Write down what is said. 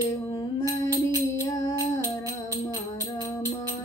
Umaria Rama Rama.